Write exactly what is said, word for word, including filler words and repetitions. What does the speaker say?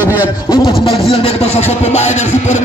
Untuk kembali sidang dia kepada sosok pemain yang super.